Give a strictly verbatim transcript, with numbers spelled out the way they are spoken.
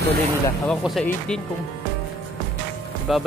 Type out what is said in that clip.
Tuloy nila. Ewan ko sa eighteen kung ibabalik.